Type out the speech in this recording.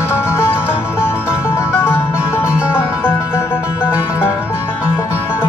(no speech)